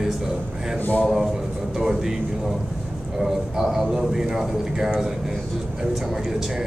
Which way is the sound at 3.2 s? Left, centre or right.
Centre.